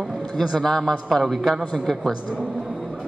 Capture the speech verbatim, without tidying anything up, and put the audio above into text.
Fíjense nada más para ubicarnos en qué cuesta.